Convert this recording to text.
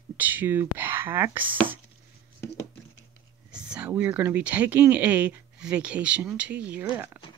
2 packs. So we are going to be taking a vacation to Europe.